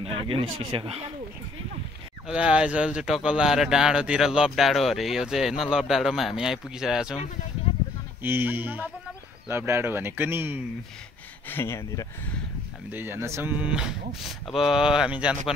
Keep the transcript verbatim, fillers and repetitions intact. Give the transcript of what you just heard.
अघि निस्किसक्यो। गाइस, अहिले चाहिँ टक्क लाएर डाँडोतिर, लभ डाँडो अरे यो चाहिँ होइन, लभ डाँडोमा हामी आइपुगिसकेका छौँ। यी लभ डाँडो भनेको नि यहाँनिर हामी दुईजना छौँ। अब हामी जानुपर्ने।